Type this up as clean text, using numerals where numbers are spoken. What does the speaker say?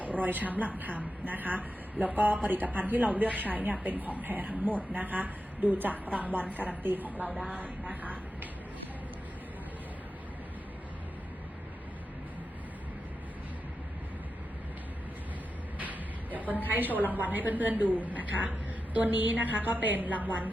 รอยช้ำหลังทำนะคะ แล้วก็ผลิตภัณฑ์ที่เราเลือกใช้เนี่ยเป็นของแท้ทั้งหมดนะคะ ดูจากรางวัลการันตีของเราได้นะคะ เดี๋ยวคนไข้โชว์รางวัลให้เพื่อนๆดูนะคะ ตัวนี้นะคะก็เป็นรางวัล